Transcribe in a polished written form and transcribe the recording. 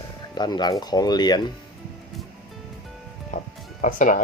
ด้านหลังของเหรียญ ครับลักษณะ